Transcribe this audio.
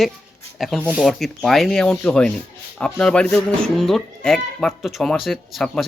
এখন পর্যন্ত অর্কিড পায়নি এমন কেউ হয়নি। আপনার বাড়িতেও কিন্তু সুন্দর একমাত্র 6 মাসের 7 মাসের।